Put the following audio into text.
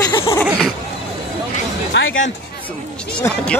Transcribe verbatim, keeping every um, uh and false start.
Hi again. Stop getting.